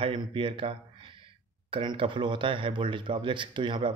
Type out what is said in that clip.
Ampere का current का flow होता है हाई वोल्टेज पे। आप देख सकते हो यहाँ पे।